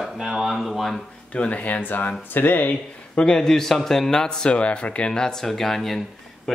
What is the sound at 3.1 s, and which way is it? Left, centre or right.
Speech, centre.